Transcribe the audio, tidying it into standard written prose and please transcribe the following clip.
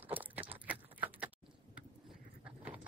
(no speech)